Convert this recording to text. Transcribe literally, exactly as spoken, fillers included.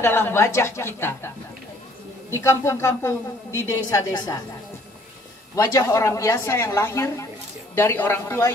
Adalah wajah kita di kampung-kampung, di desa-desa. Wajah orang biasa yang lahir dari orang tua.